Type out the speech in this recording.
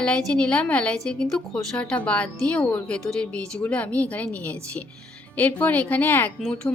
এলাইচি নিলাম, এলাইচি কিন্তু খোসাটা বাদ দিয়ে ওর ভেতরের বীজগুলো আমি এখানে নিয়েছি। এরপর এখানে এক মুঠো।